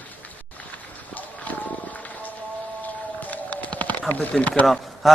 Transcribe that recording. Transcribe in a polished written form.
أحبتي الكرام.